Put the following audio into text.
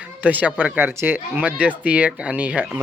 तशा प्रकारचे मध्यस्थी एक आणि ह्या.